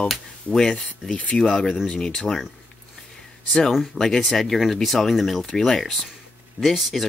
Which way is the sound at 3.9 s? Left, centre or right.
Centre.